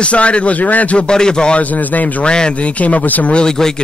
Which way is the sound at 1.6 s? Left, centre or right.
Left.